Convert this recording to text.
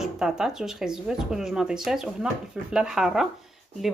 بطاطات، جوج خيزوات وجوج مطيشات، وهنا الفلفله الحارة. اللي.